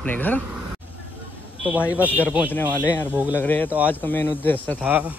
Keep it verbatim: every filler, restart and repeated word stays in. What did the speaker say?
अपने घर। तो भाई बस घर पहुंचने वाले हैं यार, भूख लग रही है। तो आज का मेन उद्देश्य था।